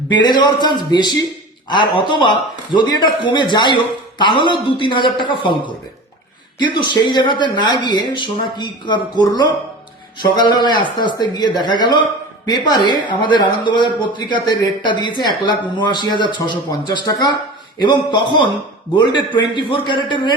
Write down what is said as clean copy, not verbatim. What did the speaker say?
বেড়ে যাওয়ার চান্স বেশি, আর অথবা যদি এটা কমে যায়ও তাহলেও 2-3 হাজার টাকা ফল করবে। কিন্তু সেই জায়গাতে না গিয়ে সোনা কি করলো, সকালবেলায় আস্তে আস্তে গিয়ে দেখা গেল পেপারে আমাদের আনন্দবাজার পত্রিকাতে রেটটা দিয়েছে 1,79,650 টাকা, এবং তখন গোল্ডের 24 ক্যারেটের রেট।